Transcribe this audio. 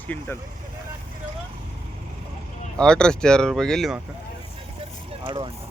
Quintal. 1813 रुपये गेली माका. आडवांटा.